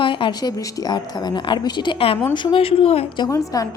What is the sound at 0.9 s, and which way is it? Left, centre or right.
Speech, left.